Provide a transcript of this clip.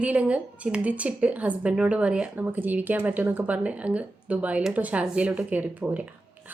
രീതിയിലങ്ങ് ചിന്തിച്ചിട്ട് ഹസ്ബൻഡിനോട് പറയുക, നമുക്ക് ജീവിക്കാൻ പറ്റുമെന്നൊക്കെ പറഞ്ഞ് അങ്ങ് ദുബായിലോട്ടോ ഷാർജയിലോട്ടോ കയറി പോരുക.